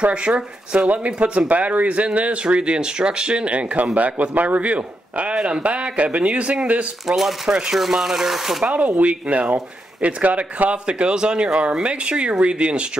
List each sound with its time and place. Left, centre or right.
0.0 s speech: right
7.1 s speech: centre
8.6 s speech: right